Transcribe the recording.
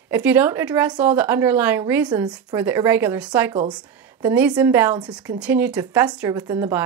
If you don't address all the underlying reasons for the irregular cycles, then these imbalances continue to fester within the body.